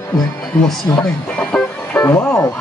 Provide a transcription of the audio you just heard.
When was your name? Wow.